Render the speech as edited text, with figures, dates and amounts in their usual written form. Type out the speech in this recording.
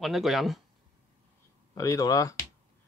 揾一個人喺呢度啦。